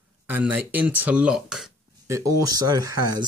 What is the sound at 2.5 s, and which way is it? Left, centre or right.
Speech, centre.